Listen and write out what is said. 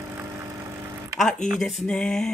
あ、いいですね。